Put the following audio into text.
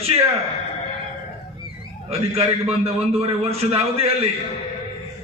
ವಿಷಯ, ಅಧಿಕಾರಕ್ಕೆ ಬಂದ 1.5 ವರ್ಷದ ಅವಧಿಯಲ್ಲಿ.